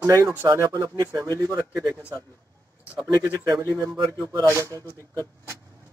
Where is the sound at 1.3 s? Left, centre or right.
Right.